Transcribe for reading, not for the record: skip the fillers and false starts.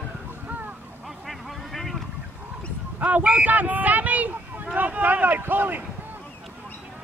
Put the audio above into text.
Oh, well done, Sammy. Don't call him.